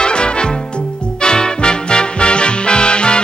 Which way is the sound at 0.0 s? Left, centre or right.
Left.